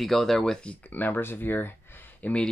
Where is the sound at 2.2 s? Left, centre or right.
Left.